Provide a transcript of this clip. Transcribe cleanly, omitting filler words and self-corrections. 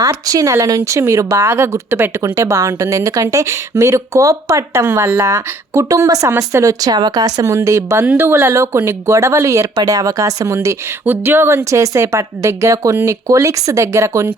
మార్చి నెల నుంచి మీరు బాగా గుర్తుపెట్టుకుంటే బాగుంటుంది. ఎందుకంటే మీరు కోప్పట్టం వల్ల కుటుంబ సమస్యలు వచ్చే అవకాశం ఉంది. బంధువులలో కొన్ని గొడవలు ఏర్పడే అవకాశం ఉంది. ఉద్యోగం చేసే దగ్గర కొన్ని కొలీగ్స్ దగ్గర.